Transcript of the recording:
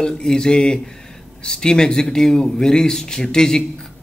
Is a steam executive, very strategic.